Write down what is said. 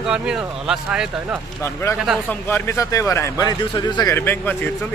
गर्मी होला सायद होइन। धनकुटाको मौसम गर्मी छ, त्यही भएर हामी पनि दिउँसो दिउँसोखेरि ब्याङ्कमा छिर्छौँ।